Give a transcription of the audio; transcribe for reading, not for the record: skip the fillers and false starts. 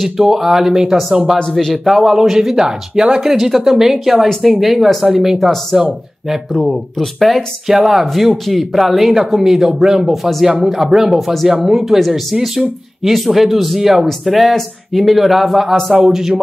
Acreditou a alimentação base vegetal à longevidade. E ela acredita também que ela estendendo essa alimentação, né, para os pets, que ela viu que para além da comida a Bramble fazia muito exercício, isso reduzia o estresse e melhorava a saúde de uma